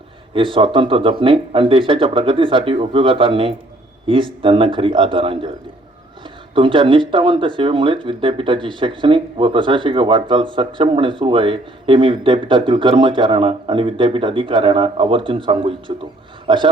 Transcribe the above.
हे स्वातंत्र्य जपणे आणि देशाच्या प्रगतीसाठी उपयोगात आणणे हीच त्यांना खरी आदरांजली. तुमच्या निष्ठावंत सेवेमुळेच विद्यापीठाची शैक्षणिक व प्रशासकीय वाटचाल सक्षमपणे सुरू आहे, हे मी विद्यापीठातील कर्मचाऱ्यांना आणि विद्यापीठ अधिकाऱ्यांना आवर्जून सांगू इच्छितो. अशा.